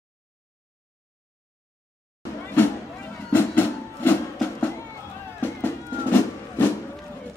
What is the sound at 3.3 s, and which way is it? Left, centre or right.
Music, left.